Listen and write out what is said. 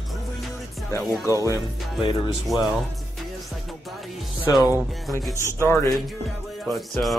That will go in later as well. So I'm gonna get started, but